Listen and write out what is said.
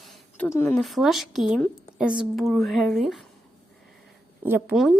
Тут в мене флажки з бургерів Японії.